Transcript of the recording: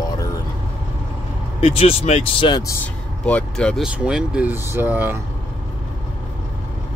Water, and it just makes sense. But this wind is